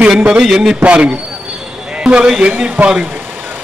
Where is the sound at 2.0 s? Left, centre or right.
Right.